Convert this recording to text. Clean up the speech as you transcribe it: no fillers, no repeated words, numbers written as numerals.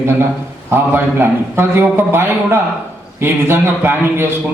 విధంగా ఆ బావి ప్లానింగ్, ప్రతి ఒక్క బావి కూడా ఈ విధంగా ప్లానింగ్ చేసుకుంటూ.